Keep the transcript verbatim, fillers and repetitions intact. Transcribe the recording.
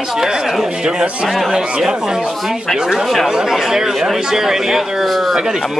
Yeah. Still got some of that stuff on his feet. Was there, was there any other? I got.